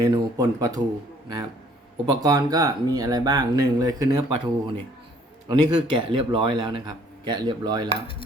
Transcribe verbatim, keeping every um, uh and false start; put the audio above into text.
มนูป่นปลาทูนะครับ อุปกรณ์ก็มีอะไรบ้างหนึ่งเลยคือเนื้อปลาทูนี่ ตอนนี้คือแกะเรียบร้อยแล้วนะครับ แกะเรียบร้อยแล้ว